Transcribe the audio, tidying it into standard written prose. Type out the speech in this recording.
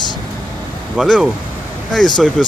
Valeu? É isso aí, pessoal.